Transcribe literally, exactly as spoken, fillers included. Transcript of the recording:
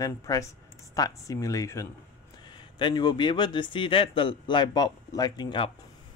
Then press start simulation. Then you will be able to see that the light bulb lighting up.